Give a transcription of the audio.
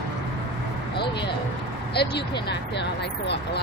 Oh yeah. If you cannot tell, I like to walk a lot.